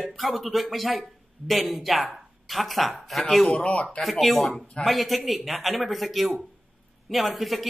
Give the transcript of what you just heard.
เข้าประตูตัวเองไม่ใช่เด่นจากทักษะ skill การเอาตัวรอดการออก skill บอลใช่ ไม่ใช่เทคนิคนะ อันนี้มันเป็น skill เนี่ยมันคือ skill.